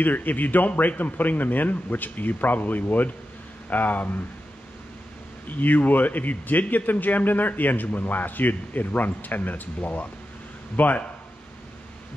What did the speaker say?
Either if you don't break them putting them in, which you probably would, you would, if you did get them jammed in there, the engine wouldn't last. It'd run 10 minutes and blow up. But